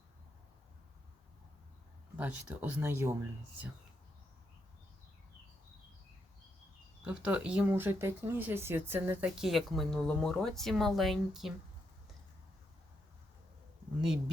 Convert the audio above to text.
Бачите, ознайомлюється. Тобто їм уже 5 місяців, це не такі, як в минулому році маленькі. Вони